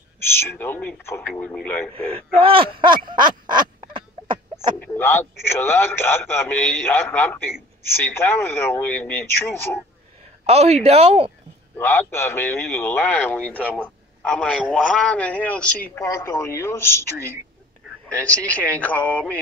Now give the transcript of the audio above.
Shit, don't be fucking with me like that. Cause I thought, man, I'm thinking, see, Thomas don't really be truthful. Oh, he don't? Well, I thought maybe he was lying when he talking about. I'm like, well, how in the hell she parked on your street and she can't call me?